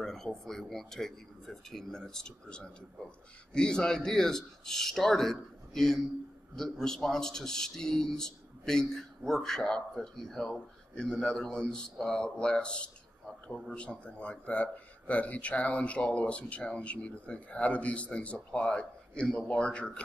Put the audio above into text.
And hopefully it won't take even 15 minutes to present it both. These ideas started in the response to Stien's Bink workshop that he held in the Netherlands last October, something like that, that he challenged all of us, he challenged me to think, how do these things apply in the larger